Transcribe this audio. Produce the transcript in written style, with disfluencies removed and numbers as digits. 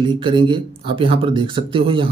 Click करेंगे। आप यहाँ पर देख सकते हो यहाँ।